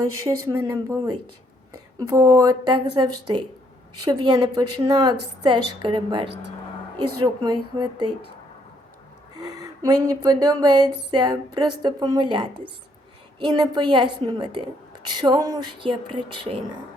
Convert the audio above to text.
Щось в мене болить, бо так завжди, щоб я не починала, все шкереберть із рук моїх летить. Мені подобається просто помилятись і не пояснювати, в чому ж є причина.